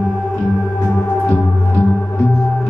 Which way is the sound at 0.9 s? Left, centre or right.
Left.